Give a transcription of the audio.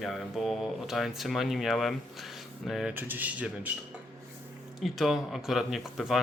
Miałem, bo od Encymanii miałem 39 sztuk. I to akurat nie kupywałem.